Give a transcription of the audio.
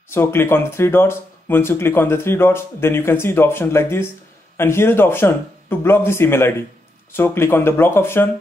So click on the three dots. Once you click on the three dots, then you can see the option like this. And here is the option to block this email ID. So click on the block option.